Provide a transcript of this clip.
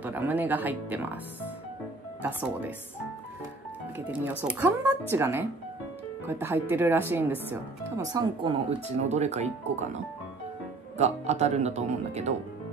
ラムネが入ってます。だそうです。開けてみよう。そう、缶バッジがね、こうやって入ってるらしいんですよ。多分3個のうちのどれか1個かなが当たるんだと思うんだけど。